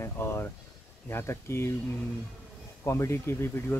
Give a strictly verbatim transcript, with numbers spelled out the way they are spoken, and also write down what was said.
और यहाँ तक कि कॉमेडी की भी वीडियो।